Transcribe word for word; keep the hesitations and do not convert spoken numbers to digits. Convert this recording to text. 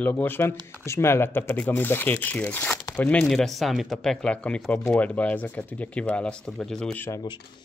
Villogós van, és mellette pedig amiben két shield. Hogy mennyire számít a pack luck, amikor a boltba ezeket ugye kiválasztod, vagy az újságos.